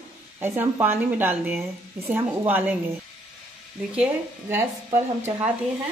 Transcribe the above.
ऐसे हम पानी में डाल दिए हैं, इसे हम उबालेंगे। देखिए गैस पर हम चढ़ा दिए हैं।